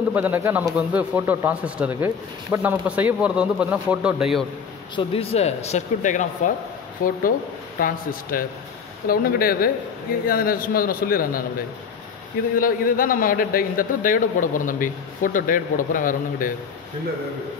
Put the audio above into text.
வந்து பார்த்தீங்கன்னாக்கா நமக்கு வந்து ஃபோட்டோ டிரான்சிஸ்டர் இருக்குது. பட் நம்ம இப்போ செய்ய போகிறது வந்து பார்த்தீங்கன்னா photo diode. So this circuit diagram for photo transistor. இதில் ஒன்றும் கிடையாது. அதை நான் சும்மா நான் சொல்லிடுறேன் நான் அப்படியே. இதில் இதுதான் நம்ம அப்படியே இந்த இடத்துல டயோடு போட போகிறோம் தம்பி. ஃபோட்டோ டயோடு போட போகிறேன், வேறு ஒன்றும் கிடையாது.